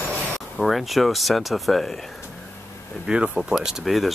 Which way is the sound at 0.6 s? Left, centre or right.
Centre.